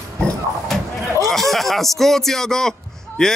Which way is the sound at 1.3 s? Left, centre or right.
Centre.